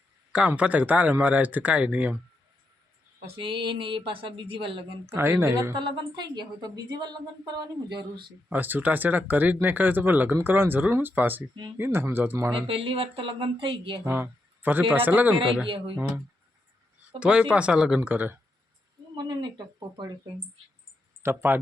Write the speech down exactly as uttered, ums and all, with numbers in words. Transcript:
કામ પતે કે તારે મારે આજથી કાંઈ નહીં એમ. પછી એને એ પાછા બીજી વાર લગ્ન તો પહેલી હા, એ નહીં. વાર તો લગ્ન થઈ ગયા હોય તો બીજી વાર લગ્ન કરવાની શું જરૂર છે? હવે છૂટાછેડા કરી જ નાખ્યા હોય તો પછી લગ્ન કરવાની જરૂર શું છે પાછી? હમ. એ ન સમજાતું માણસ. નહીં, પહેલી વાર તો લગ્ન થઈ ગયા હોય. હા, પછી પાછા ફેરા તો ફેરાઈ લગ્ન કરે. ગયા હોય. હમ. તોય તો પછી પાછા લગ્ન કરે. મને નહીં ટપ્પો પડે કઈ. ટપ્પા.